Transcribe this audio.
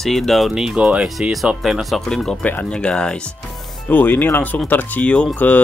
Si Downy Go si Softex Soklin gopeannya guys. Ini langsung tercium ke